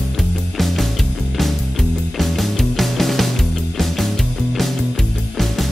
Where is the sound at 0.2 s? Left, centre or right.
Centre.